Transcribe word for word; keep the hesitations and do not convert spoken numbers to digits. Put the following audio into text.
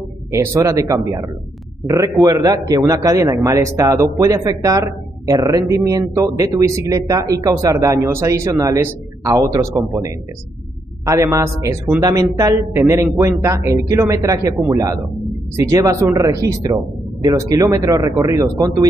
es hora de cambiarlo. Recuerda que una cadena en mal estado puede afectar el rendimiento de tu bicicleta y causar daños adicionales a otros componentes. Además, es fundamental tener en cuenta el kilometraje acumulado. Si llevas un registro de los kilómetros recorridos con tu